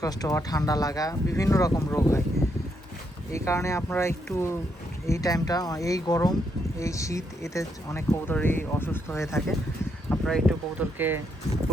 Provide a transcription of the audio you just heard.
কষ্ট হওয়া, ঠান্ডা লাগা, বিভিন্ন রকম রোগ হয়। এই কারণে আপনারা একটু এই টাইমটা, এই গরম, এই শীত, এতে অনেক কবুতরই অসুস্থ হয়ে থাকে। আপনারা একটু কবুতরকে।